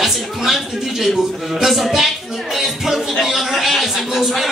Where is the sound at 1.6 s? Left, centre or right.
Centre.